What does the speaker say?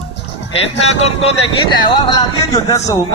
เห็นเธอกลมๆอย่างนี้แต่ว่าพลังยืดหยุ่นเธอสูง